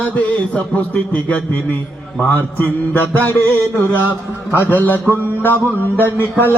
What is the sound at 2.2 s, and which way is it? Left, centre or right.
Mantra, left.